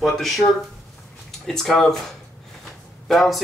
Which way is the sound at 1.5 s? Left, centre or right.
Centre.